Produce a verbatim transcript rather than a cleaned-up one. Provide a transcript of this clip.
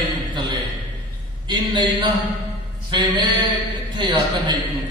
Tale in nei na fe me theya kan hei.